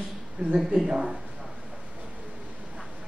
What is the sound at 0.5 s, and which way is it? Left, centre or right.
Speech, centre.